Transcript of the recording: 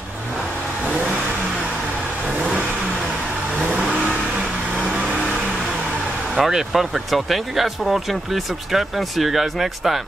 Okay, perfect. So thank you guys for watching. Please subscribe and see you guys next time.